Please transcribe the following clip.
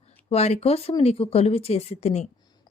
వారి కోసం నీకు కొలువు చేసి తిని.